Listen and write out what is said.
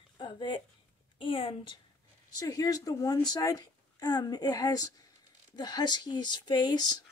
of it. And so here's the one side. It has the husky's face.